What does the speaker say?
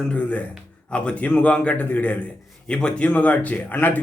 இருக்குது. அப்போ திமுகவும் கேட்டது கிடையாது. இப்போ திமுக ஆட்சி அண்ணா.